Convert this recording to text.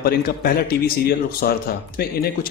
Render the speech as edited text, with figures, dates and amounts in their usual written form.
पर इनका पहला टीवी सीरियल रुखसार था। इसमें इन्हें कुछ